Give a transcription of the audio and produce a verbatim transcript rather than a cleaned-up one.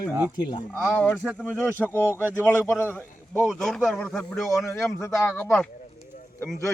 આ વર્ષે તમે જોઈ શકો કે દિવાળી ઉપર બહુ જોરદાર વરસાદ પડ્યો અને એમ છતાં આ કપાસ તમે જોઈ.